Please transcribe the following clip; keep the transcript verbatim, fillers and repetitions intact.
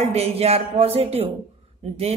Del G are positive, then.